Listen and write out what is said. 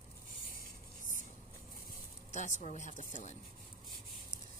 So that's where we have to fill in.